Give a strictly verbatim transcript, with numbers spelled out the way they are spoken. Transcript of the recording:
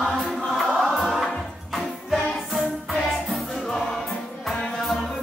Give thanks and praise to the Lord. And I will.